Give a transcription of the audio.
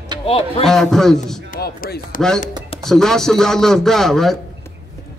All praises. All praises. All praises. Right? So y'all say y'all love God, right?